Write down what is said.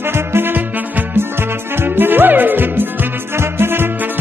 (no speech)